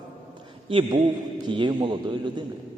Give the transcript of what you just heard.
І був тією молодою людиною.